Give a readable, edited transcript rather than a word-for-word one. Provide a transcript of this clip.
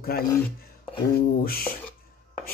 Cair os.